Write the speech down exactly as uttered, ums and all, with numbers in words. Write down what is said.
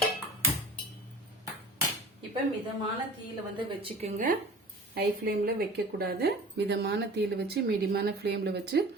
இப்போ மிதமான தீயில வந்து வச்சுக்கோங்க. ஹை ஃப்ளேமில் வைக்கக்கூடாது. மிதமான தீயில வச்சு மீடியமான ஃப்ளேமில் வச்சு.